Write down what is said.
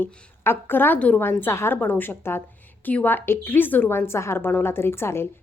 11 दुर्वांचा हार बनवू शकतात किंवा 21 दुर्वांचा हार बनवला तरी चालेल.